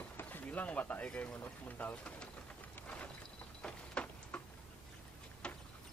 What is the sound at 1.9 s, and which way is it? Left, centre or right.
Speech, left.